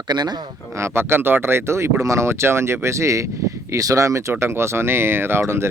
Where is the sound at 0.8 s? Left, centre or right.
Right.